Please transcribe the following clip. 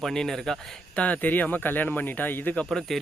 பண்ணின்னு இருக்கா, தெரியாமல் கல்யாணம் பண்ணிட்டா, இதுக்கப்புறம்.